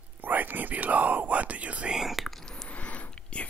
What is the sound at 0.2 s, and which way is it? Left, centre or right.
Whispering, right.